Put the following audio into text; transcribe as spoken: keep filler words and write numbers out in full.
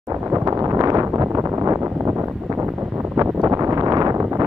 (no speech)